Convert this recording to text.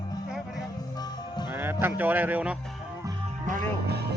ตั้งจอได้เร็วเนาะ มาเร็ว